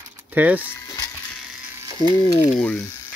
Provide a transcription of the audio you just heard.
Test. Cool.